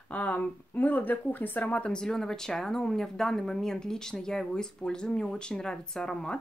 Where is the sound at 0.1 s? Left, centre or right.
Left.